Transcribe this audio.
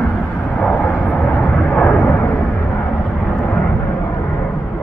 (no speech)